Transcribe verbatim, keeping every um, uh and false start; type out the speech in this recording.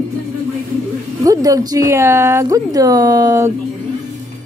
Good dog, Chia. Good dog.